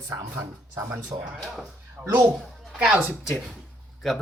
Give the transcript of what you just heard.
3,000 3,200 ลูก 97 เกือบ